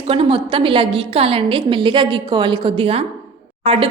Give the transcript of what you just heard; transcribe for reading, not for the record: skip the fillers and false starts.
మొత్తం ఇలా గీక్కాలండి, మెల్లిగా గీక్కోవాలి కొద్దిగా. హార్డ్.